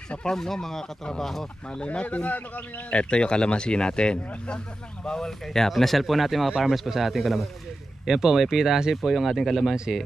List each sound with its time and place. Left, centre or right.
0.2 s speech: centre
1.9 s a man's voice: left
2.9 s speech: left; by 8.9 s centre
8.9 s speech: centre